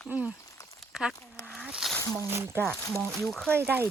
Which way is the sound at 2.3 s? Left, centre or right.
Right.